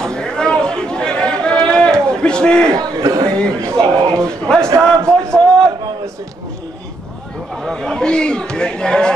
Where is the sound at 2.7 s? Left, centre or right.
Right.